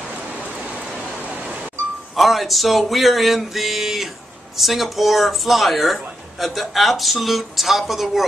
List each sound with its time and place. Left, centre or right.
0.3 s rain: right
1.2 s a sound: right
2.1 s speech: centre